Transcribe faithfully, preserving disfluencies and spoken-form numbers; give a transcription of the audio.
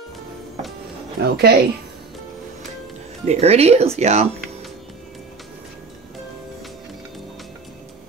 Okay. There it is, y'all.